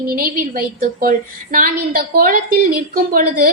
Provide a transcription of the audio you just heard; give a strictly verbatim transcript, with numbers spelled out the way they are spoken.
நினைவில் வைத்துக்கொள். நான் இந்த கோலத்தில் நிற்கும் பொழுது.